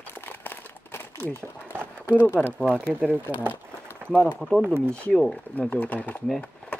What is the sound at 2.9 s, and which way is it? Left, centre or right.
Speech, right.